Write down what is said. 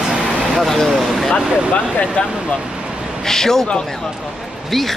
Wat een lul ook, hè? Chocomel. Wie